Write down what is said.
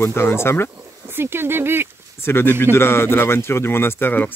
Bon temps ensemble. C'est que le début. C'est le début de l'aventure du monastère, alors.